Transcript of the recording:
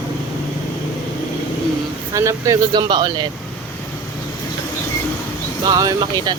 Hanap ko yung gagamba ulit. Baka may makita.